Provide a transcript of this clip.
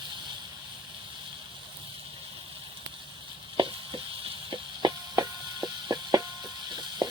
(no speech)